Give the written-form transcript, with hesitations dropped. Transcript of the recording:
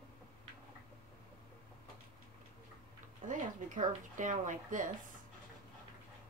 I think it has to be curved down like this.